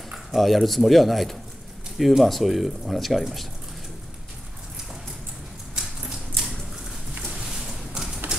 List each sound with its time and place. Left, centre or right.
0.3 s speech: centre
5.8 s typewriter: centre
7.4 s a sound: centre